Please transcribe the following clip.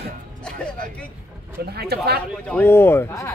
Hơn 200 phát. Ôi.